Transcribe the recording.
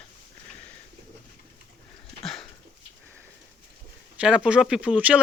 Вчора по жопі получила.